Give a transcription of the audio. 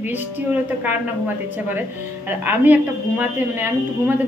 বৃষ্টি হলে তো কার না ঘুমাতে ইচ্ছা করে, আর আমি একটা ঘুমাতে মানে আমি একটু ঘুমাতে।